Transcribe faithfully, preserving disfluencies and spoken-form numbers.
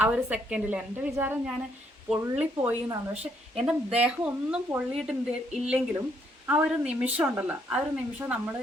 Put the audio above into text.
ആ ഒരു സെക്കൻഡിൽ എന്റെ വിചാരം ഞാൻ പൊള്ളിപ്പോയി എന്നാണ്. പക്ഷെ എന്റെ ദേഹം ഒന്നും പൊള്ളിയിട്ടുണ്ട് ഇല്ലെങ്കിലും ആ ഒരു നിമിഷം ഉണ്ടല്ലോ, ആ ഒരു നിമിഷം നമ്മൾ.